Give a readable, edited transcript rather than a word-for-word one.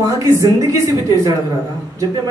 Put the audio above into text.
वहाँ की जिंदगी से भी तेज धड़क रहा था। जब भी।